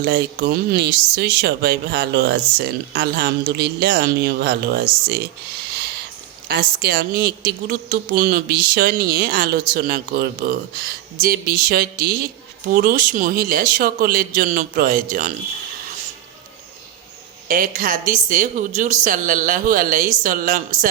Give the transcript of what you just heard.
আলাইকুম। নিশ্চয়ই সবাই ভালো আছেন। আলহামদুলিল্লাহ, আমিও ভালো আছি। আজকে আমি একটি গুরুত্বপূর্ণ বিষয় নিয়ে আলোচনা করব, যে বিষয়টি পুরুষ মহিলা সকলের জন্য প্রয়োজন। এক হাদিসে হুজুর সাল্লাল্লাহু আলাইহি সাল্লাম।